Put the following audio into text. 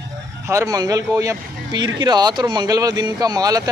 हर मंगल को या पीर की रात और मंगल वाले दिन का माल आता है।